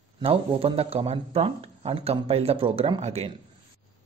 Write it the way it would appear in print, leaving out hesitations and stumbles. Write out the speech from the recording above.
Now open the command prompt and compile the program again.